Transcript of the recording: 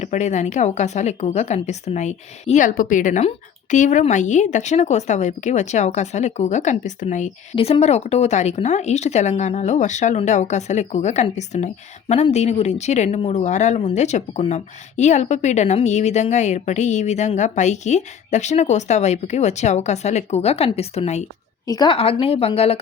ఏర్పడేదానికి అవకాశాలు ఎక్కువగా కనిపిస్తున్నాయి. ఈ అల్పపీడనం తీవ్రం అయ్యి దక్షిణ కోస్తా వైపుకి వచ్చే అవకాశాలు ఎక్కువగా కనిపిస్తున్నాయి. డిసెంబర్ 1వ తారీఖున ఈస్ట్ తెలంగాణలో వర్షాలు ఉండే అవకాశాలు ఎక్కువగా కనిపిస్తున్నాయి. మనం దీని గురించి 2-3 వారాల ముందే చెప్పుకున్నాం. ఈ అల్పపీడనం ఈ విధంగా ఏర్పడి ఈ విధంగా పైకి దక్షిణ కోస్తా వైపుకి వచ్చే అవకాశాలు ఎక్కువగా కనిపిస్తున్నాయి. ఇక ఆగ్నేయ.